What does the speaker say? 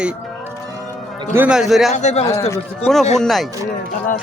2 মাস ধরে কোনো ফোন নাই।